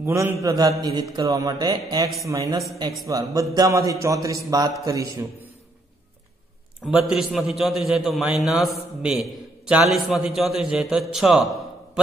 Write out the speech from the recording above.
ગુણન પ્રઘાતની રીત કરવા માટે x minus x bar, બધામાંથી 34 બાદ કરીશું. 32માંથી 34 જાય તો -2, 40માંથી 34 જાય તો 6.